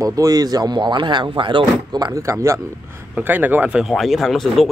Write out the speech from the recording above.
Bảo tôi dẻo mỏ bán hàng không phải đâu, các bạn cứ cảm nhận bằng cách là các bạn phải hỏi những thằng nó sử dụng.